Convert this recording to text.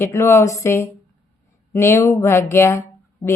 કેટલું આવશે? 90 ભાગ્યા 2.